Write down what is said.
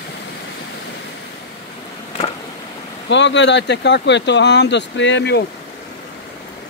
Pogledajte kako je to Hamdo spremio.